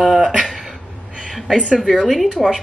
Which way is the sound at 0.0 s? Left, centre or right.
Centre.